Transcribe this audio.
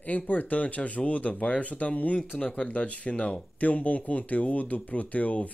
É importante, ajuda, vai ajudar muito na qualidade final. Ter um bom conteúdo pro teu